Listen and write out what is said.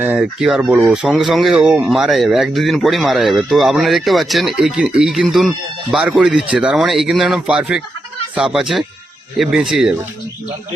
কি আর বলবো, সঙ্গে সঙ্গে ও মারা যাবে, এক দুদিন পরেই মারা যাবে। তো আপনারা দেখতে পাচ্ছেন এই কিন্তু বার করে দিচ্ছে, তার মানে এই কিন্তু একদম পারফেক্ট সাপ আছে, এ বেঁচে যাবে।